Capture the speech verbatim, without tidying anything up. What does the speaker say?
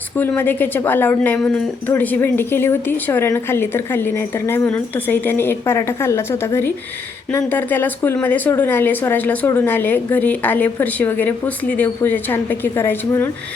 स्कूलमध्ये ketchup allowed नाही म्हणून थोडीशी भेंडी केली होती. शौर्यानं खाल्ली तर खाल्ली, नाही तर नाही म्हणून. तसंही त्याने एक पराठा खाल्लाच होता घरी. नंतर त्याला स्कूलमध्ये सोडून आले, स्वराजला सोडून आले, घरी आले, फरशी वगैरे पुसली, देवपूजा छानपैकी करायची म्हणून.